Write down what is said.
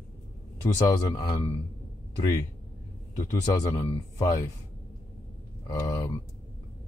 2003 to 2005.